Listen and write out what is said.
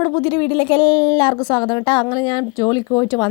നമ്മുടെ പുതിയൊരു വീട്ടിലേക്ക് എല്ലാവർക്കും സ്വാഗതം കേട്ടോ. അങ്ങനെ ഞാൻ ജോലിക്ക് പോയിട്ട്.